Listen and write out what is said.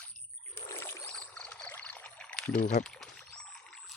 ดูครับ